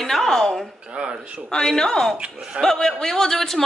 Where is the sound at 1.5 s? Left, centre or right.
Centre.